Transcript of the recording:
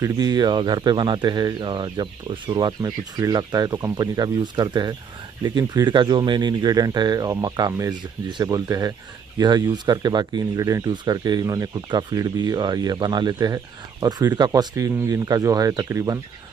Feed भी घर पे बनाते हैं। जब शुरुआत में कुछ फीड लगता है तो कंपनी का भी यूज़ करते हैं, लेकिन फीड का जो मेन इंग्रेडिएंट है मक्का, मेज़ जिसे बोलते हैं, यह यूज़ करके बाकी इंग्रेडिएंट यूज़ करके इन्होंने खुद का फीड भी यह बना लेते हैं। और फीड का कॉस्टिंग इनका जो है तकरीबन